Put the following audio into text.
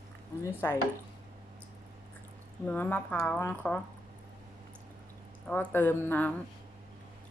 อันนี้ใส่ เนื้อมะพร้าวนะคะ แล้วก็เติมน้ำ